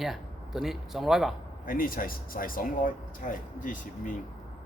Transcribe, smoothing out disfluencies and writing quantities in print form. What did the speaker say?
เนี่ยตัวนี้200เปล่า ไอ้นี่ใส่200ใช่20 มิล